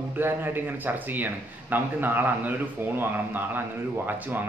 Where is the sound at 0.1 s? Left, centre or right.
Right.